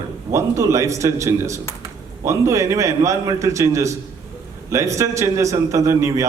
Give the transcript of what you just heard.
ಒಂದು life style changes, ಒಂದು anyway environmental changes. Life style changes ಅಂತಂದರೆ ನೀವು.